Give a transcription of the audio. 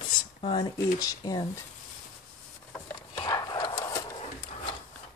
On each end.